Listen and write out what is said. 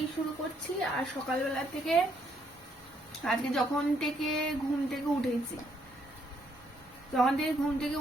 শুরু করছি। আর সকালবেলা থেকে আজকে যখন থেকে ঘুম থেকে উঠেছি, তখন থেকে ঘুম থেকে।